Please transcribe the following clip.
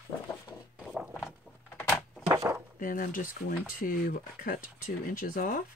Then I'm just going to cut 2 inches off.